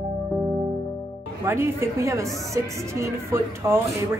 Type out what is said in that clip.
Why do you think we have a 16-foot tall Abraham